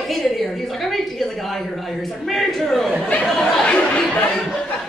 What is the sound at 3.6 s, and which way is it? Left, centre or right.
Speech, left.